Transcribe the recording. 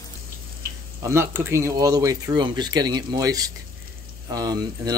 I'm not cooking it all the way through. I'm just getting it moist, and then